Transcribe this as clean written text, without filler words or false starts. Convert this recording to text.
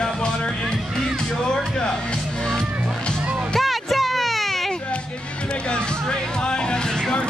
Water and keep your cup. Go, Tay! If you can make a straight line at the start.